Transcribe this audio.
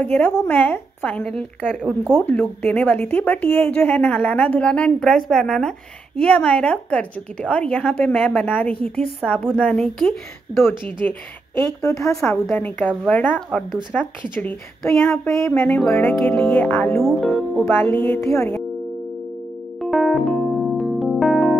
वगैरह वो मैं फाइनल कर उनको लुक देने वाली थी। बट ये जो है नहलाना धुलाना एंड ड्रेस पहनाना ये अमायरा कर चुकी थी। और यहाँ पे मैं बना रही थी साबूदाने की दो चीज़ें, एक तो था साबूदाने का वड़ा और दूसरा खिचड़ी। तो यहाँ पे मैंने वड़ा के लिए आलू उबाल लिए थे और।